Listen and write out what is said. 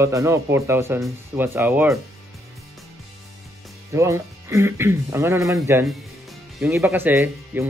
Ano, 4,000 watts hour. So ang ano naman dyan, yung iba kasi, yung